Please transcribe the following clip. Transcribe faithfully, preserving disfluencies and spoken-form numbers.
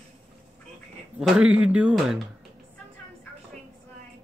What are you doing? Sometimes our strengths lie.